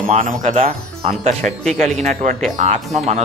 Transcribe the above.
అవమానం కదా. అంత శక్తి కలిగినటువంటి ఆత్మ మన.